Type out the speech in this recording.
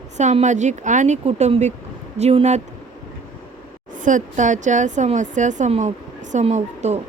सामाजिक आणि कौटुंबिक जीवनात सत्ताच्या समस्या संपवतो.